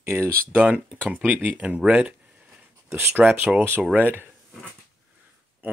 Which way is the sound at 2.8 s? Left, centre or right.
Right.